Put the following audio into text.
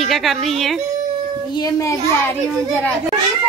क्या कर रही है? ये मैं भी आ रही हूँ जरा।